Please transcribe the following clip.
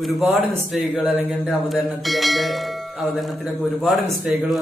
ഒരുപാട് മിസ്റ്റേക്കുകൾ, അല്ലെങ്കിൽ എന്റെ അവതരണത്തിലൊക്കെ ഒരുപാട് മിസ്റ്റേക്കുകൾ.